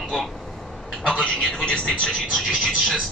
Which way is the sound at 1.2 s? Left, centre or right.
Centre.